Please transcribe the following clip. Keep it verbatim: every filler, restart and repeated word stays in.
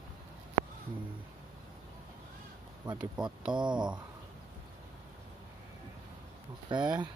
Hmm. Buat dipoto. Oke.